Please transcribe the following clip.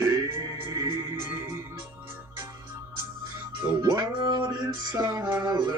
The world is silent.